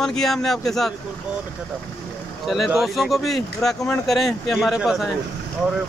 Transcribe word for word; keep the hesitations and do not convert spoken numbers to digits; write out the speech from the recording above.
किया हमने आपके साथ? बिल्कुल, बहुत अच्छा था। चलें, दोस्तों को भी रेकमेंड करें कि हमारे पास आएँ। और।